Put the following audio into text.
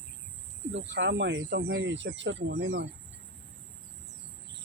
ลูกค้าใหม่ต้องให้เชิดเชิดหัวหน่อย